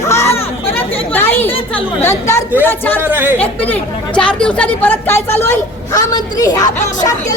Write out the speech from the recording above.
नाही, नंतर पुन्हा एक मिनिट, 4 दिवसांनी परत काय चालू होईल? हा मंत्री ह्या पक्षात गेला.